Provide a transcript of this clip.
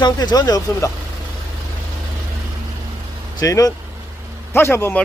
상태 전혀 없습니다. 저희는 다시 한번.